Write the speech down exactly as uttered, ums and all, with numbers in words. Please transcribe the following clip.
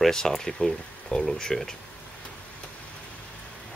Press Hartlepool polo shirt.